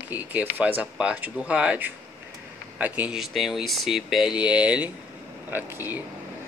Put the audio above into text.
Que faz a parte do rádio. Aqui a gente tem o IC PLL aqui.